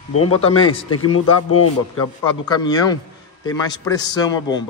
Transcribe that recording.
Bomba também, você tem que mudar a bomba, porque a do caminhão tem mais pressão a bomba.